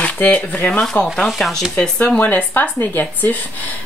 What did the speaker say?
J'étais vraiment contente quand j'ai fait ça. Moi, l'espace négatif,